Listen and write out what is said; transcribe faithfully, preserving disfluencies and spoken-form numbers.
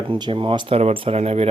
నుంచి మోస్తరు వర్షాలు అనేవి.